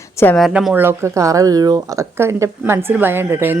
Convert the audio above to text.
ചെമരിന്റെ മുകളിലൊക്കെ കറ വീഴുമോ, അതൊക്കെ എന്റെ മനസ്സിൽ ഭയമുണ്ട് കേട്ടോ.